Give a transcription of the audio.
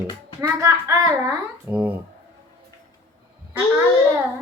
నాకు కావాలా?